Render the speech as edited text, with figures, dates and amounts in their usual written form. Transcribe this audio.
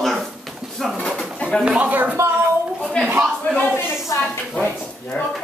Mother. Mo. Okay, hospital. We're in a class. Wait.